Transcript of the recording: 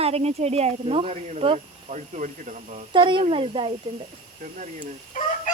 നാരങ്ങ ചെടിയായിരുന്നു, ഇപ്പോൾ ഇത്രയും വലുതായിട്ടുണ്ട്. ചെറുനാരങ്ങയാണ്.